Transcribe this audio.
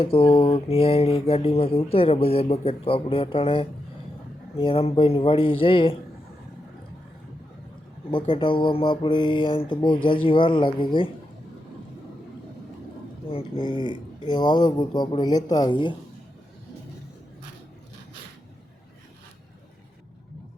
તો ત્યાં એની ગાડીમાંથી ઉતાર્યા બધા બકેટ. તો આપણે અટાણે ત્યાં રામભાઈની વાડીએ જઈએ. બકેટ આવવામાં આપણે આમ તો બહુ ઝાઝી વાર લાગી ગઈ, એટલે એ આવે ગયું તો આપણે લેતા આવીએ.